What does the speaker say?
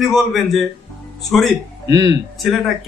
বলবেন যে শরীফ ছেলেটা।